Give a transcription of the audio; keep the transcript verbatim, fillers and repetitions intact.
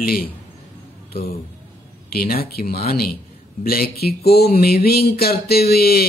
तो टीना की माँ ने ब्लैकी को मीविंग करते हुए।